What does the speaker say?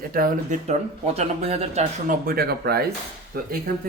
এটা হলো 1.5 টন, 95,490 টাকা প্রাইস। তো এখান থেকে।